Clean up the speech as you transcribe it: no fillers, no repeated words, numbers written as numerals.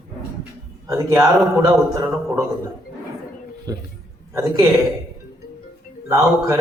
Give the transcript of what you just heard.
ಅದಕ್ಕೆ ಯಾರೂ ಕೂಡ ಉತ್ತರನೂ ಕೊಡೋದಿಲ್ಲ. ಅದಕ್ಕೆ ನಾವು.